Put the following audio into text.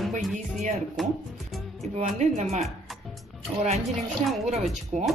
ரொம்ப ஈஸியாக இருக்கும். இப்போ வந்து இந்த ஒரு 5 நிமிஷம் ஊற வச்சுக்குவோம்.